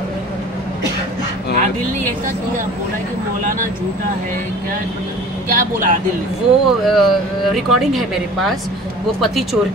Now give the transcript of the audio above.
आदिल ने ऐसा किया, बोला कि मौलाना झूठा है, क्या मतलब क्या बोला आदिल ने? वो रिकॉर्डिंग है मेरे पास, वो पति चोर।